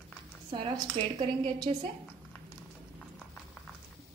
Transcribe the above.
सारा स्प्रेड करेंगे अच्छे से।